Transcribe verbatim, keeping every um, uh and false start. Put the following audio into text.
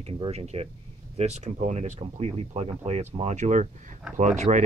Conversion kit. This component is completely plug and play. It's modular, plugs right